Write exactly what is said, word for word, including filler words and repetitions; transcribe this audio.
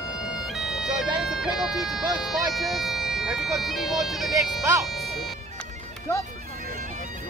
So that is a penalty to both fighters, and we continue on to the next bout. Stop.